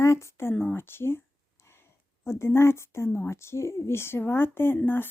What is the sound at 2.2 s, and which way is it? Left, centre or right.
Speech, left.